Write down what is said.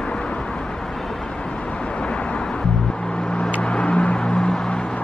(no speech)